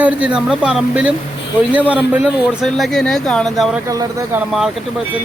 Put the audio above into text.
നമ്മുടെ പറമ്പിലും ഒഴിഞ്ഞ പറമ്പിലും റോഡ് സൈഡിലൊക്കെ ഇതിനെ കാണാം. ചവറൊക്കെ ഉള്ളിടത്ത് കാണാം. മാർക്കറ്റ്.